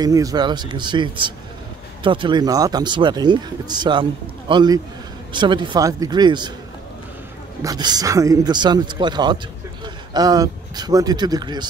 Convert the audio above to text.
In Israel, as you can see, it's totally not. I'm sweating. It's only 75 degrees, but in the sun it's quite hot. 22 degrees.